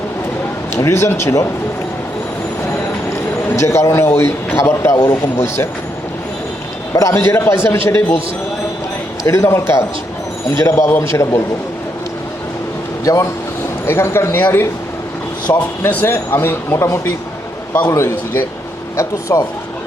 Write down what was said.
Reason ছিল যে কারণে ওই খাবারটা ওরকম হয়েছে। বাট আমি যেটা পাইছি আমি সেটাই বলছি, এটাই তো আমার কাজ, আমি যেটা পাবো আমি সেটা বলবো। যেমন এখানকার নিহারির সফটনেসে আমি মোটামুটি পাগল হয়ে গেছি যে এত সফট।